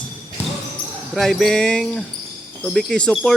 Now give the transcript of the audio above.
Driving to Vicky support.